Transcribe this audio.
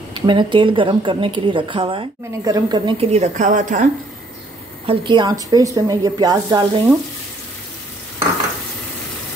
मैंने तेल गरम करने के लिए रखा हुआ है, मैंने गरम करने के लिए रखा हुआ था हल्की आंच पे। इसमें मैं ये प्याज डाल रही हूँ।